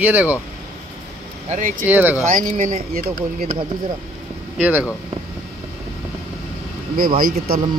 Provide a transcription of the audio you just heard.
ये देखो, अरे एक चीज तो दिखाया नहीं मैंने, ये तो खोल के दिखा दूँ जरा। ये देखो बे भाई कितना लंबा।